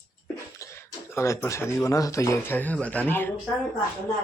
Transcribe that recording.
ચલો ગાઈસ, પ્રસાદી બનાવશે, તૈયાર થાય છે બધાની.